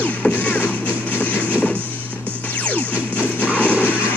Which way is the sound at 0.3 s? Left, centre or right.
Left.